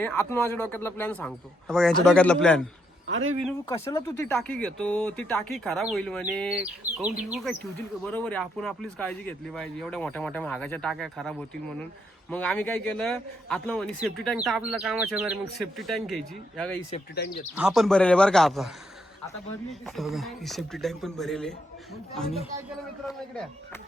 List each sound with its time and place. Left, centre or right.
0.0 s speech: centre
3.1 s speech: right
3.7 s speech: centre
19.8 s speech: centre